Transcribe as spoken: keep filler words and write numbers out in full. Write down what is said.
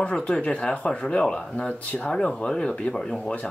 是对这台幻十六了，那其他任何这个笔记本用户，我想。